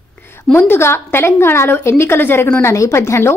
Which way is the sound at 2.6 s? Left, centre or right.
Left.